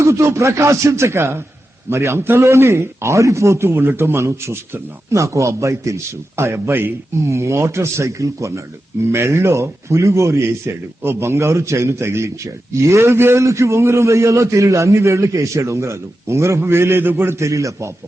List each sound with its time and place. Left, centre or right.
0.0 s a man's voice: right
17.4 s a man's voice: right